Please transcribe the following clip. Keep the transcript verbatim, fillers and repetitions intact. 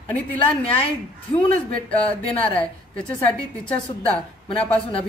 आणि तिला न्याय देऊनच भेट देणार आहे. त्याच्यासाठी तिच्यासुद्धा मनापासून अभि.